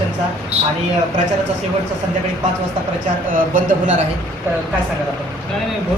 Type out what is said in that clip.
आणि प्रचाराचा शेवटचा संध्याकाळी 5 वाजता प्रचार बंद होणार आहे, तर काय सांगाल आपण? काय नाही.